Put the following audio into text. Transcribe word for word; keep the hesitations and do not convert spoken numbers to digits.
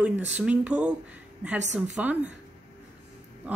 In the swimming pool and have some fun.